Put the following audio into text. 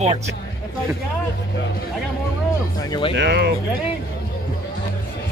That's all you got? I got more room. On your way? No. Ready?